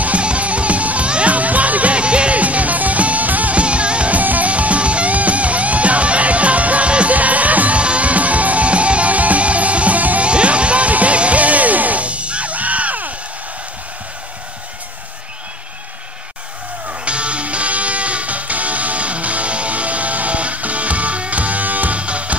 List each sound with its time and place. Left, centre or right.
0.0 s music: right
4.2 s music: right
4.5 s music: right
16.8 s music: right
22.0 s music: right